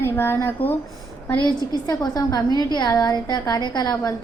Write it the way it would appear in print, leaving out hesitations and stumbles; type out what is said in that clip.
నివారణకు మరియు చికిత్స కోసం కమ్యూనిటీ ఆధారిత కార్యకలాపాలతో.